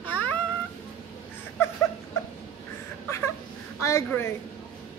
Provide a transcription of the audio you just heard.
I agree.